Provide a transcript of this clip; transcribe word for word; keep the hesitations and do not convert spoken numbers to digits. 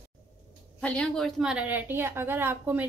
फलियां गोश्त हमारा रेडी है। अगर आपको मेरी।